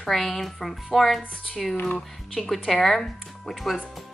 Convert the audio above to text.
Train from Florence to Cinque Terre, which was